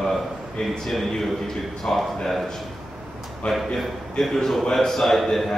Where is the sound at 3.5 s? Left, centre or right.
Centre.